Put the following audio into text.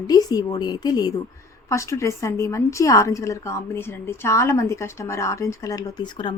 COD అయితే లేదు. First dress అండి, మంచి orange colour combination అండి. చాలా మంది కస్టమర్ ఆరెంజ్ కలర్లో తీసుకురమ్మ.